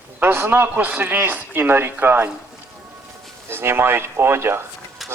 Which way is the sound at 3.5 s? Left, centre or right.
Right.